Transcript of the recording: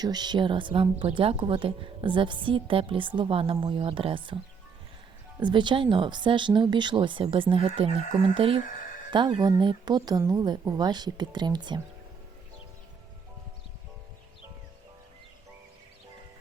Ще раз вам подякувати за всі теплі слова на мою адресу. Звичайно, все ж не обійшлося без негативних коментарів, та вони потонули у вашій підтримці.